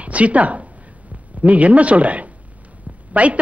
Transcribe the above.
சீதா, நீ என்ன சொல்ற? வைத்து.